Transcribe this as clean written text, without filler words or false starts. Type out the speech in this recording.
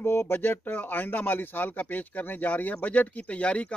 वो बजट आइंदा माली साल का पेश करने जा रही है। बजट की तैयारी का।